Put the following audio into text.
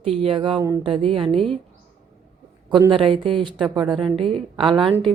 తీయగా ఉంటుంది అని కొందరైతే ఇష్టపడరండి. అలాంటి.